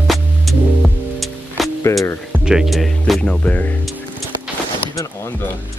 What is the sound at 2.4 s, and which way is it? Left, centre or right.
Speech, centre.